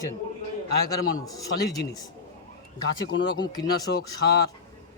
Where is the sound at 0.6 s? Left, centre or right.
Left.